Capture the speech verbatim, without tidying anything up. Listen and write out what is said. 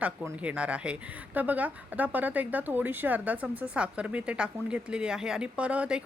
टाकून घेणार आहे. तर बघा, आता परत एकदा थोडीशी अर्धा चमचा साखर मी इथे टाकून घेतलेली आहे आणि परत एक.